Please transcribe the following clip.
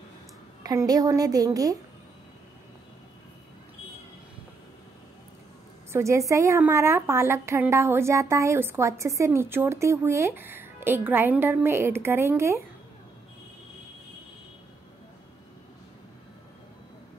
ठंडे होने देंगे। सो जैसे ही हमारा पालक ठंडा हो जाता है उसको अच्छे से निचोड़ते हुए एक ग्राइंडर में ऐड करेंगे।